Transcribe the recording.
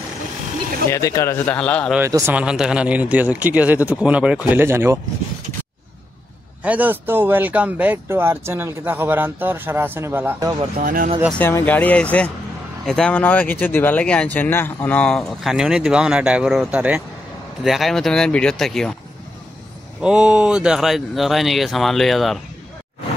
Yate car ase tahan la, aro etu saman khan tahan ani kena di ase. Ki ki ase etu tu kobo napare, khulile janibo. Hey dosto, welcome back to our channel. Kita khobar antor, sara asoni bala. To bortomane ono দেখছি আমি গাড়ি আইছে, এটা মনে হয় কিছু দিবার লাগি আনছইন না, অনো খানি উনি দিবা মনে হয় ড্রাইভার তারে। তো দেখাইমু, তুমি ভিডিওত থাকিও। ও দেখরাই, দেখরাই নাকি সামান লইয়া যার।